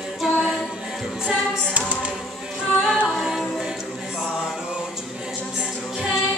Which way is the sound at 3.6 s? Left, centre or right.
Centre.